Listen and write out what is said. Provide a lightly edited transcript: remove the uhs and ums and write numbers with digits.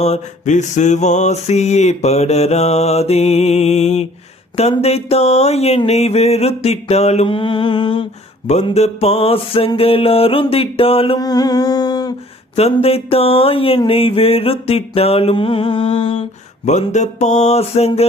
விசுவாசியே படராதே. தந்தை தாய் என்னை வெறுத்திட்டாலும், பந்த பாசங்கள் அருந்திட்டாலும், தந்தை தாய் என்னை வெறுத்திட்டாலும், பந்த பாசங்கள்.